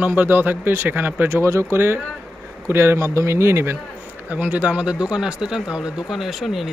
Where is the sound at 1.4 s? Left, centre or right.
Right.